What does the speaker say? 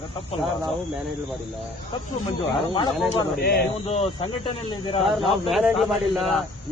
ತಪ್ಪಲ್ವಾ? ನಾವು ಮ್ಯಾನೇಜ್ ಮಾಡಿಲ್ಲ. ತಪ್ಪು ಮಂಜು, ಹಾಗ್ ಮಾಡಕ್ ಹೋಗ್ಬಾರ್ದು. ನೀವೊಂದು ಸಂಘಟನೆಯಲ್ಲಿ ಇದ್ದೀರಾ. ಸರ್, ನಾವು ಮ್ಯಾನೇಜ್ ಮಾಡಿಲ್ಲ.